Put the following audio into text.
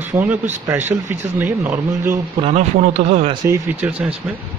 Phone में कुछ special features नहीं है, नॉर्मल जो पुराना फ़ोन होता था वैसे ही फीचर्स हैं इसमें।